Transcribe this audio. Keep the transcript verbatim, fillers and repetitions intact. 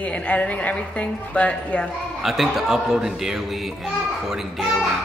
And editing and everything, but yeah. I think the uploading daily and recording daily.